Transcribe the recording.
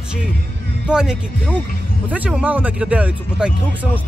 Znači, to je neki krug. Podsećamo malo na grdelicu po taj krug, samo što